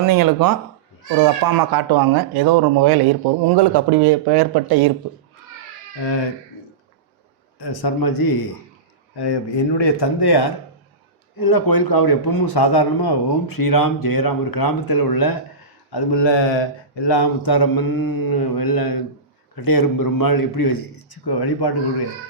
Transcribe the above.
குழந்தைங்களுக்கும் ஒரு அப்பா அம்மா காட்டுவாங்க, ஏதோ ஒரு முகையில் ஈர்ப்பு வரும். உங்களுக்கு அப்படி ஏற்பட்ட ஈர்ப்பு? சர்மாஜி, என்னுடைய தந்தையார் எல்லா கோயிலுக்கும் அவர் எப்பவும் சாதாரணமாக ஓம் ஸ்ரீராம் ஜெயராம், ஒரு கிராமத்தில் உள்ள அதுமில்ல எல்லா முத்தாரம்மன் எல்லாம் கட்டையரும் பெருமாள் இப்படி வச்சு வழிபாட்டுகளுடைய.